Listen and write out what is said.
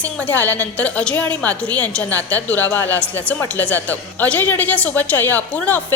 मध्ये आल्यानंतर अजय आणि माधुरी यांच्या नात्यात दुरावा आला असल्याचं म्हटलं जातं. अजय जडेजा सोबतच्या या अपूर्ण.